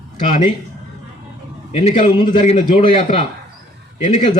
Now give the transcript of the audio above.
కానీ ఎన్నికలకు ముందు జరిగిన జోడో యాత్ర ఎన్నికలు.